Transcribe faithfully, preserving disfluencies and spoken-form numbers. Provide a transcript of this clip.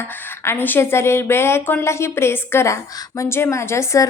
आणि शेजारील bell आयकॉनलाही press करा, म्हणजे माझ्या सर्व.